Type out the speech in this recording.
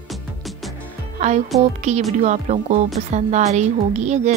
I hope कि ये video आप लोगों को पसंद आ रही होगी। अगर